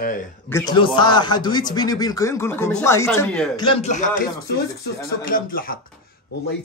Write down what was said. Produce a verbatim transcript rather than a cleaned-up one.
قلت له صراحة دويت بيني وبينكم نقول لكم والله كلام الحق، سكتوا سكتوا سكتوا، كلام الحق والله.